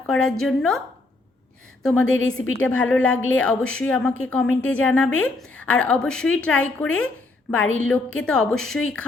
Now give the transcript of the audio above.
করার জন্য। তোমাদের রেসিপিটা ভালো লাগলে অবশ্যই আমাকে কমেন্টে জানাবে, আর অবশ্যই ট্রাই করে বাড়ির লোককে তো অবশ্যই।